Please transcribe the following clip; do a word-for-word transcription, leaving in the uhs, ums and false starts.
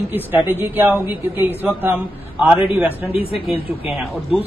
की स्ट्रेटेजी क्या होगी, क्योंकि इस वक्त हम ऑलरेडी वेस्ट इंडीज से खेल चुके हैं और दूसरी।